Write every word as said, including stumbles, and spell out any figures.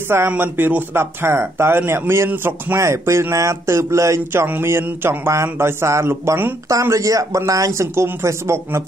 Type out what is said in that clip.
សាមិនពីរោះស្ដាប់ថា តើអ្នកមានស្រុកខ្មែរពេលណាទើបលែងចង់មានចង់បានដោយសារលុបបឹង? តាមរយៈបណ្ដាញសង្គម Facebook នៅ